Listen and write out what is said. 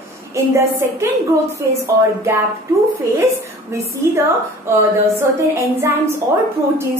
In the second growth phase or gap 2 phase, we see the certain enzymes or proteins.